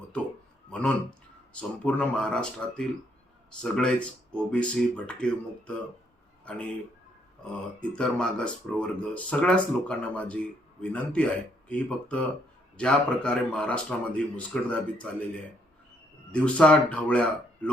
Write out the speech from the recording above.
होतो. म्हणून संपूर्ण महाराष्ट्रातील सगळेच OBC, भटके मुक्त आणि इतर मागास प्रवर्ग सगळ्याच लोकांना माझी विनंती आहे की ही फक्त ज्या प्रकारे महाराष्ट्रामध्ये मुस्कटदाबी चाललेली आहे, दिवसा ढवळ्या.